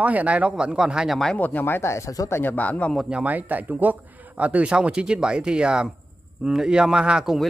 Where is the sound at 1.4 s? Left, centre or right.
Left.